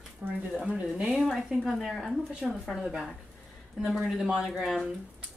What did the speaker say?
I'm going to do the name, I think, on there. I don't know if I should on the front or the back. And then we're going to do the monogram.